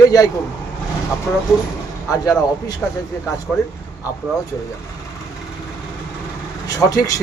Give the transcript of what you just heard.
যাই করুন, আপনারা করুন, আর যারা অফিস কাছারিতে কাজ করেন আপনারাও চলে যান। সঠিক।